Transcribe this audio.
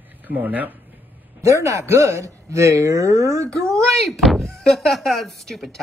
Come on now. They're not good. They're grape. Stupid.